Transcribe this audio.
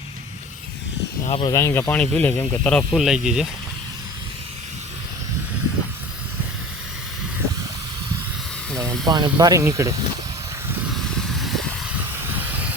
આપણે કાંઈ કે પાણી પી લે, કેમ કે તરફ ફૂલ લઈ ગઈ છે. પાણી બારી નીકળે.